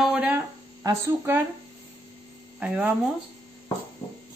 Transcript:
Ahora azúcar, ahí vamos.